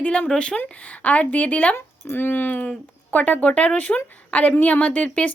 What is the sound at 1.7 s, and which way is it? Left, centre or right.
A woman's voice, left.